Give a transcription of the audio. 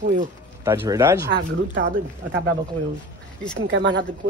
Com eu. Tá de verdade? Ah, grudado. Ela tá braba com eu. Disse que não quer mais nada com